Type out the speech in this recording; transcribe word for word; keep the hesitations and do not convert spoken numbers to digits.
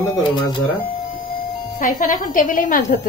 করো মাছ ধরা। সাইফান এখন টেবিলেই মাছ ধরতে।